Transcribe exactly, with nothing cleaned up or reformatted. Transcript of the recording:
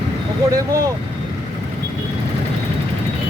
ఒకడేమో.